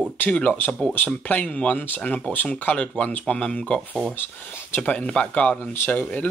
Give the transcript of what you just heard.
Two lots. I bought some plain ones and I bought some coloured ones my mum got for us to put in the back garden. So it